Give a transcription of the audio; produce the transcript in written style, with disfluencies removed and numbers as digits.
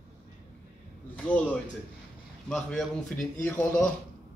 So Leute, ich mache Werbung für den E-Roller.